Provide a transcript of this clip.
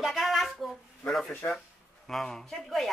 Melhor fechar? Não. Não.